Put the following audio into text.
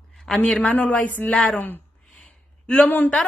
A mi hermano lo aislaron. Lo montaron.